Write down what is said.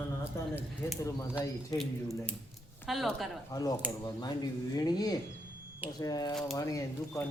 હતા ને ખેતરમાં જાય થેલીયું લઈને. હલ્લો કરવા. હલો કરવા માંડવી વીણીએ, પછી વાણીએ દુકાન.